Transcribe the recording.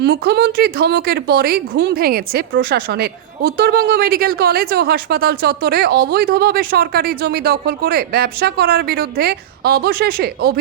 মুখ্যমন্ত্রীর ধমকের পরেই ঘুম ভেঙেছে প্রশাসনের। উত্তরবঙ্গ মেডিকেল কলেজ ও হাসপাতাল চত্বরে অবৈধভাবে সরকারি জমি দখল করে ব্যবসা করার বিরুদ্ধে অবশেষে।